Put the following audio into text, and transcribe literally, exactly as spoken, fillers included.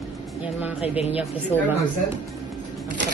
Yan mga kaibigan, yakisoba. Ang.